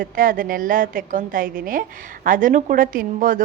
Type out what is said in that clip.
ಅದನ್ನೆಲ್ಲ ತೆಕ್ಕೊತಾ ಇದ್ದೀನಿ. ಅದನ್ನು ಕೂಡ ತಿನ್ಬೋದು.